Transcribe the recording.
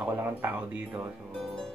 Ako lang ang tao dito. So,